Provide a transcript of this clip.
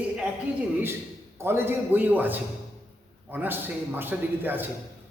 এই একই জিনিস কলেজের বইয়েও আছে, অনার্সে মাস্টার ডিগ্রিতে আছে।